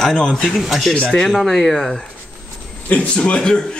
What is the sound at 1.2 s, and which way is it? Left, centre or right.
Speech, centre.